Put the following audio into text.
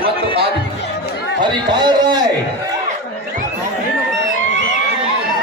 ಮತ್ತು ಆದಿ ಹರಿಕಾರ್ ರಾಯ್.